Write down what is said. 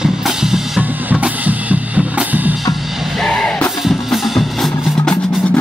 (no speech)